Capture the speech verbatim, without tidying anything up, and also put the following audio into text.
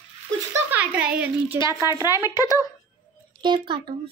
कुछ तो काट रहा है ये नीचे। क्या काट रहा है मिट्ठू तू? टेप काटो।